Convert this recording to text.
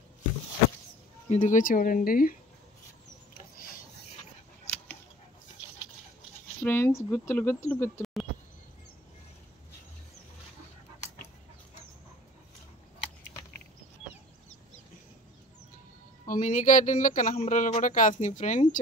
ఇదిగో చూడండి ఫ్రెండ్స్, గుత్తులు గుత్తులు గుత్తులు. ఓ మినీ గార్డెన్లో కనకాంబరాలు కూడా కాసినాయి ఫ్రెండ్స్.